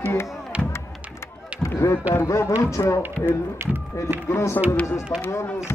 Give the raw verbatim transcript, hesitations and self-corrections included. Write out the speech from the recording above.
Retardó mucho el, el ingreso de los españoles.